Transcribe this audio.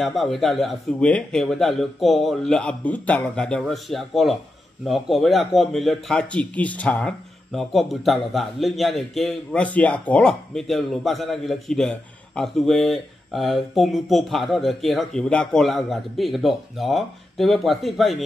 ဘၣ်ဝဲဒၣ်လၢအသုဝဲ ဟဲဝဲဒၣ်လၢကီၢ်လၢအဘုတၢ်လိာ်သးဒီး Russia ကီၢ်လီၤ. ကိးဝဲဒၣ်ကီၢ်မံၤလၢ Tajikistan ကီၢ်ဘုတၢ်လိာ်သး လၢညါန့ၣ် ကဲ Russia အကီၢ်လီၤ. မ့ၢ်တဲလိၤဘၣ်ဆၣ်နာ်က့လၢခံဒီး အသုဝဲ ပိာ်မုၣ်ပိာ်ဖးထီၣ်ဒီးကဲထီၣ်က့ၤဝဲဒၣ်ကီၢ်လၢအဂၤတဘ့ၣ်ကဒီး တဲဝဲပှၤသ့ၣ်တဖၣ်အံၤန့